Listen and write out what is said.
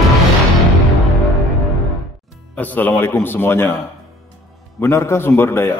Assalamualaikum semuanya. Benarkah sumber daya